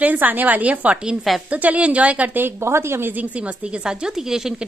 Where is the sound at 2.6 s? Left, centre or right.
Right.